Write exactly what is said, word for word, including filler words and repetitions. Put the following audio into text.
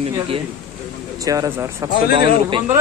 में बिकी है चार हज़ार सात सौ बावन रुपये।